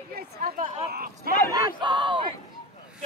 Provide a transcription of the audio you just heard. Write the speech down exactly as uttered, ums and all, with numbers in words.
Yes, up, up. No, no.